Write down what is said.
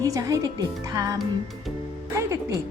ที่จะให้เด็กๆทำ ให้เด็ก